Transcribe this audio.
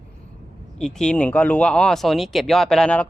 อีกทีมหนึ่งก็รู้ว่าอ๋อโซนนี้เก็บยอดไปแล้วนะแล้ว